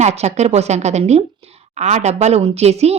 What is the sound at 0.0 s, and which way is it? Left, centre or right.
A woman's voice, right.